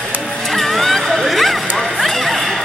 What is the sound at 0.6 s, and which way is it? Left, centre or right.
Music, centre.